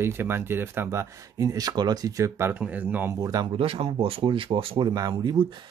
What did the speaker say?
که من گرفتم و این اشکالاتی که براتون نام بردم رو داشت، اما بازخوردش بازخورد معمولی بود.